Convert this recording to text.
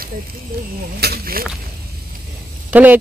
Cái này.